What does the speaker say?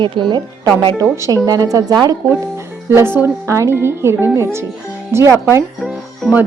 घेतलेले आहेत. टोमॅटो, शेंगदाण्याचा जाड कूट, लसूण आणि ही हिरवी मिरची जी आपण.